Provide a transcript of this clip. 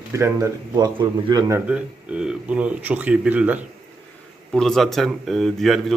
Bilenler, bu akvaryumu görenler de bunu çok iyi bilirler. Burada zaten diğer video.